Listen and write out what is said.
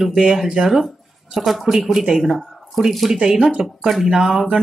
ಬೇ ಹಲ್ಜಾರು ಚೊಕ್ಕಟ್ ಖುಡಿ ಖುಡಿ ತೈದನ, ಖುಡಿ ಖುಡಿ ತೈನ ಚೊಕ್ಕಟ್ ನಿನಾಗನ್.